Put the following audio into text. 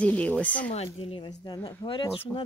Делилась. Сама отделилась, да. Говорят, что надо.